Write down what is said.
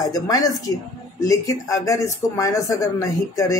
जब माइनस किए, लेकिन अगर इसको माइनस अगर नहीं करें।